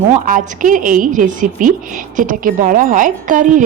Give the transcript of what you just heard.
আজকের এই রেসিপি, যেটাকে বলা হয় কারি।